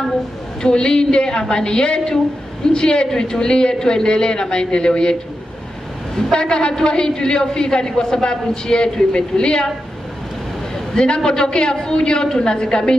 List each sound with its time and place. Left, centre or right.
0.6 s a man's voice: left
6.3 s a man's voice: left
11.0 s a man's voice: left